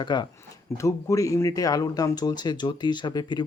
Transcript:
টাকা। ধূপগুড়ি ইউনিটে আলুর দাম চলছে জ্যোতি হিসাবে।